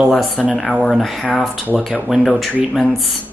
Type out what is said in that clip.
Less than an hour and a half to look at window treatments.